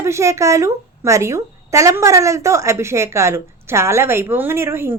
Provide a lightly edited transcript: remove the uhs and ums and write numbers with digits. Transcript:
అభిషేకాలు మరియు తలంబరాలతో అభిషేకాలు చాలా వైభవంగా నిర్వహించారు.